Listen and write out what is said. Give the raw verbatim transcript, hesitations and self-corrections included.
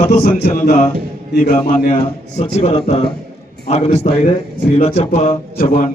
ಪಥಸಂಚಲನದ ಈಗ ಮಾನ್ಯ ಸಚಿವರತ್ತ ಆಗಮಿಸ್ತಾ ಇದೆ. ಶ್ರೀ ಲಚ್ಚಪ್ಪ ಚವ್ಹಾಣ್.